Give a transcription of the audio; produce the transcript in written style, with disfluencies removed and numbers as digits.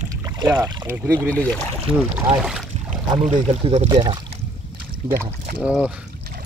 দেখা ঘুরে ঘুরে লই যায়। আয় আমি উড়ে খেল, তুই দেখো দেখা দেখা। ও।